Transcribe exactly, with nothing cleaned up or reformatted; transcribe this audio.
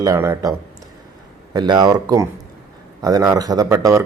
കേട്ടോ. എല്ലാവർക്കും അതിനർഹതപ്പെട്ടവർ.